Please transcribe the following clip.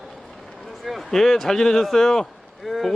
예, 잘 지내셨어요?